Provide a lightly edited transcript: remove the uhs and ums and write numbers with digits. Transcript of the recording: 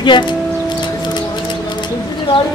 क्या?